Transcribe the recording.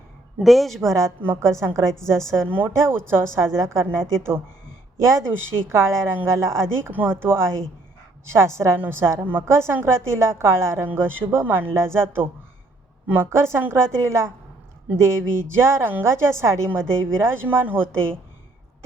देशभरात मकर संक्रांतीचा सण मोठ्या उत्साहात साजरा करण्यात येतो. या दिवशी काळ्या रंगाला अधिक महत्त्व आहे. शास्त्रानुसार मकर संक्रांतीला काळा रंग शुभ मानला जातो. मकर संक्रांतीला देवी ज्या रंगाच्या साडीमध्ये विराजमान होते.